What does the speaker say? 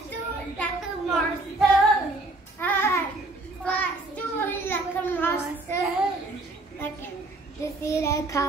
Like a monster. I fight like a monster. Like to see the.